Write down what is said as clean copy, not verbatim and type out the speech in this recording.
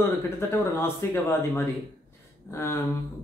ஒரு கிட்டத்தட்ட ஒரு நாஸ்திகவாதி மாதிரி.